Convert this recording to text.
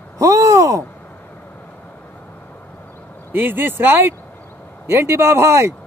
Is this right? ఏంటి బాబాయ్?